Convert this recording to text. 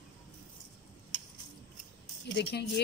ये देखें, ये।